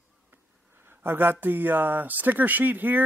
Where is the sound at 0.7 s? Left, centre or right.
Right.